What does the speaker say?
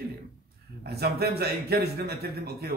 Him. And sometimes I encourage them, I tell them, okay,